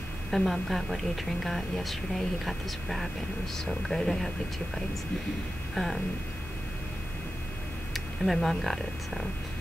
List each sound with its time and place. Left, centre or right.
0.3 s speech: centre
5.8 s speech: centre
7.9 s speech: centre